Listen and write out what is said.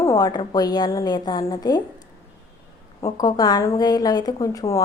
Water పోయాలా లేదా అన్నది. ఒక్కొక్క ఆనపకాయలో అయితే కొంచెం.